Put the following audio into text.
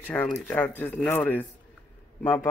Challenge. I just noticed my